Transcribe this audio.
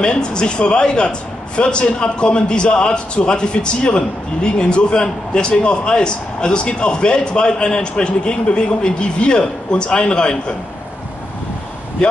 Sich verweigert, 14 Abkommen dieser Art zu ratifizieren. Die liegen insofern deswegen auf Eis. Also es gibt auch weltweit eine entsprechende Gegenbewegung, in die wir uns einreihen können. Ja.